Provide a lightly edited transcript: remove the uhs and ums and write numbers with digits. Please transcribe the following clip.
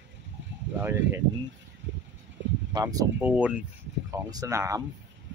เราจะเห็น ความสมบูรณ์ของสนาม